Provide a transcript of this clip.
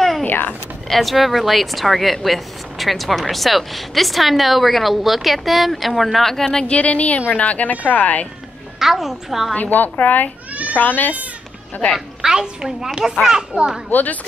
Yeah, Ezra relates Target with Transformers. So this time though, we're gonna look at them and we're not gonna get any and we're not gonna cry. I won't cry. You won't cry? You promise? Okay. Yeah, I swear that is All right, we'll just